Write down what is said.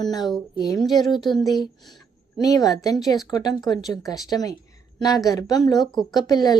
ఉన్నావు? ఏం జరుగుతుంది? నీవు అర్థం చేసుకోవటం కొంచెం కష్టమే. నా గర్భంలో కుక్క పిల్ల.